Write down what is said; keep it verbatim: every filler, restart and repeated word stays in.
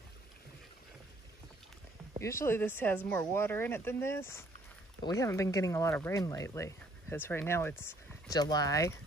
Usually this has more water in it than this, but we haven't been getting a lot of rain lately, because right now it's July.